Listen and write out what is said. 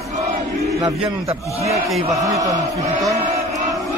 Να βγαίνουν τα πτυχία και οι βαθμοί των φοιτητών.